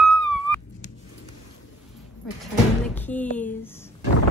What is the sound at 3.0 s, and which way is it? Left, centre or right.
Music, centre.